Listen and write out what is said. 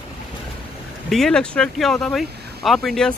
DL extract क्या होता है भाई, आप इंडिया